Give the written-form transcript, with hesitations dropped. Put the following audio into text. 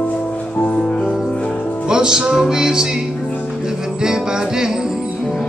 Was so easy living day by day.